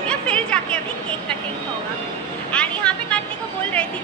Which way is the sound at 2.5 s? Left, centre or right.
Centre.